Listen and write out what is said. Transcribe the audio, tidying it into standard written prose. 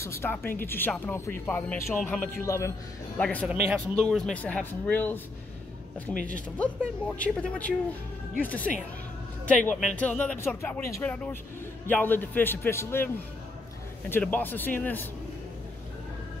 So stop in, get your shopping on for your father, man. Show him how much you love him. Like I said, I may have some lures, may have some reels. That's going to be just a little bit more cheaper than what you used to seeing. Tell you what, man, until another episode of Fat Woody and Great Outdoors, y'all live to fish and fish to live. And to the bosses seeing this,